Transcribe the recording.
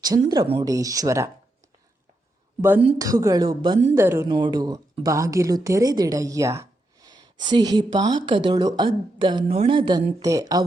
ಚಂದ್ರಮೌಳೀಶ್ವರ. ಬಂಧುಗಳು ಬಂದರು ನೋಡು, ಬಾಗಿಲು ತೆರೆದಿಡಯ್ಯ, ಸಿಹಿ ಪಾಕದೊಳು ಅದ್ದ ನೊಣದಂತೆ.